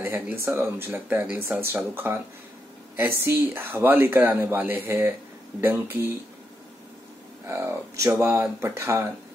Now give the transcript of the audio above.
हैं अगले साल। और मुझे लगता है अगले साल शाहरुख खान ऐसी हवा लेकर आने वाले हैं, डंकी, जवान, पठान।